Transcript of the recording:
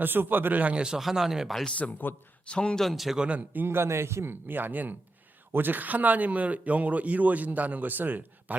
스룹바벨을 향해서 하나님의 말씀, 곧 성전 재건은 인간의 힘이 아닌 오직 하나님의 영으로 이루어진다는 것을